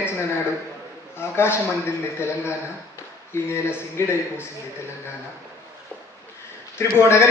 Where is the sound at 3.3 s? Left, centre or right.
Left.